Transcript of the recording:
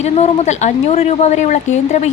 200 മുതൽ 500 രൂപ വരെയുള്ള കേന്ദ്രവിഹിതം.